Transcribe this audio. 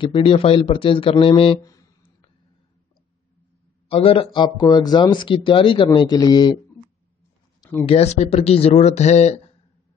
की PDF file purchase करने में। अगर आपको एग्ज़ाम्स की तैयारी करने के लिए गैस पेपर की ज़रूरत है।